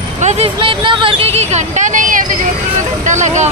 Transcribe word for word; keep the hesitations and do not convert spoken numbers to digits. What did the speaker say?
बस इसमें इतना फर्क है कि घंटा नहीं है, जोधपुर में घंटा लगा।